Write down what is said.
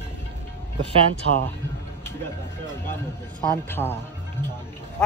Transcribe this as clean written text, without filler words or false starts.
The Fanta. You got that Ferragamo. Fanta.